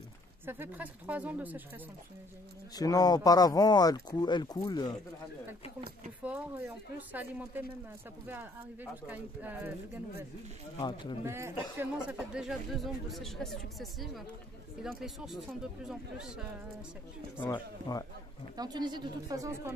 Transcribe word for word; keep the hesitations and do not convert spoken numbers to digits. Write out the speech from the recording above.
Ça fait presque trois ans de sécheresse en Tunisie. Donc, Sinon, auparavant, elle, cou- elle coule. Elle coule plus fort et en plus ça alimentait même, ça pouvait arriver jusqu'à une euh, Nouvelle. Ah, très bien. Mais actuellement, ça fait déjà deux ans de sécheresse successive et donc les sources sont de plus en plus euh, sèches. Ouais, ouais. Et en Tunisie, de toute façon, ce qu'on